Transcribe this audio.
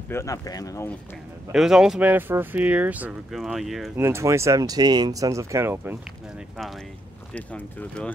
Not abandoned, almost abandoned. It was almost abandoned for a few years. For a good amount of years. And then 2017, Sons of Ken opened. And then they finally did something to the building.